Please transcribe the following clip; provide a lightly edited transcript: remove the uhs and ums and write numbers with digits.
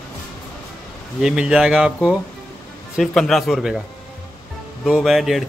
ये मिल जाएगा आपको सिर्फ 1500 रुपये का, 2 बाय 1.5।